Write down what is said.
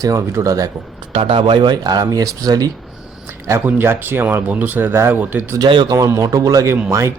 আমার ভিডিওটা দেখো। Tata, bye bye. আর আমি স্পেশালি এখন যাচ্ছি আমার বন্ধুর সাথে দেখা করতে। তো যাই হোক, আমার মোটোব্লগে মাইক।